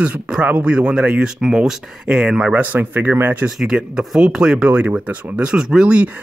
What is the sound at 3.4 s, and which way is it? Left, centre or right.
Speech, centre.